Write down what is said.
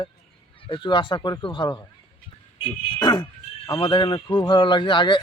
একটু আশা করি খুব ভালো হয়। আমাদের এখানে খুব ভালো লাগছে। আগে।